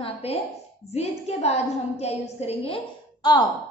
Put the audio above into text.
यहाँ पे विद के बाद हम क्या यूज करेंगे? अ।